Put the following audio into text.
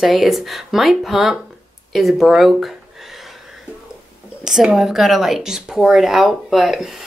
Say is my pump is broke, so I've got to like just pour it out, but.